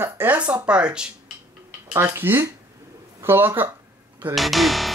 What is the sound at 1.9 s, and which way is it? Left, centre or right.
Speech, right.